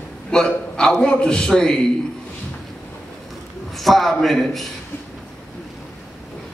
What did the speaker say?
But I want to say 5 minutes.